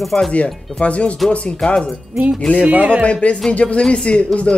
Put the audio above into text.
Eu fazia? Eu fazia uns doces em casa. Mentira. E levava pra empresa e vendia pros MC, os doces.